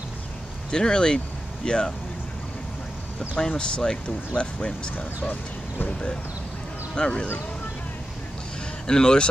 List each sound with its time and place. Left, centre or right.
0.7 s speech: left
3.3 s speech: left
4.9 s speech: left
5.9 s speech: left
8.8 s speech: centre